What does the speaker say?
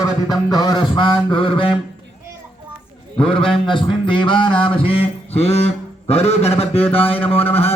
పతితం ధోరస్మాన్ దూర్వేం దూర్వేం అస్మిన్ దేవానామసి శ్రీ గౌరీ గణపత్యేతాయ నమో నమః.